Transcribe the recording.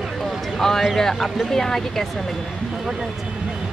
और आप लोग को यहाँ आके कैसा लग रहा है? बहुत अच्छा।